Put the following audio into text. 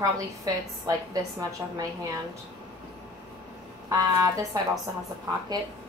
Probably fits like this much of my hand. This side also has a pocket.